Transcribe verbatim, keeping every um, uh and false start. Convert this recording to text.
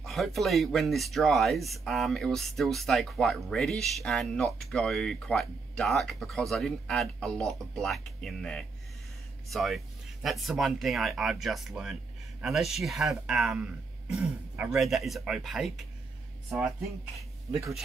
Hopefully when this dries, um, it will still stay quite reddish and not go quite dark, because I didn't add a lot of black in there. So that's the one thing I, I've just learned. Unless you have um, a red that is opaque. So I think Liquitex